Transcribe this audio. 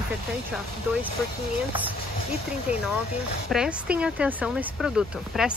Desinfetante, ó, 2 por 539. Prestem atenção nesse produto. Prestem